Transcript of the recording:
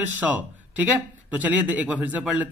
100, ठीक है। तो चलिए एक बार फिर से पढ़ लेते।